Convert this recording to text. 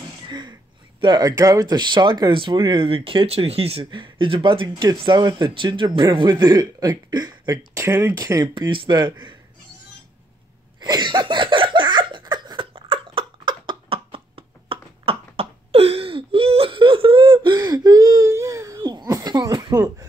That a guy with a shotgun is working in the kitchen. He's about to get stabbed with a gingerbread with a candy cane piece that.